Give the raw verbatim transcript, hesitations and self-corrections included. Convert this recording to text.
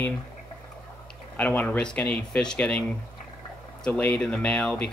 I don't want to risk any fish getting delayed in the mail because